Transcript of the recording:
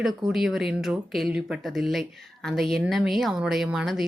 கூடியவர் என்றோ கேள்விப்பட்டதில்லை. அந்த எண்ணமே அவனுடைய மனதில்.